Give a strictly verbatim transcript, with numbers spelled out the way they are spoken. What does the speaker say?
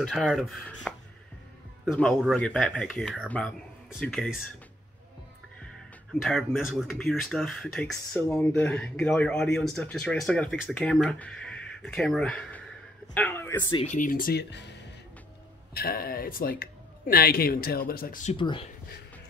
So tired of, this is my old rugged backpack here, or my suitcase. I'm tired of messing with computer stuff. It takes so long to get all your audio and stuff just right. I still gotta fix the camera. The camera, I don't know, let's see if you can even see it. Uh, it's like, now you can't even tell, but it's like super